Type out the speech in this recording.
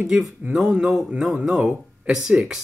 Give No No No No a 6.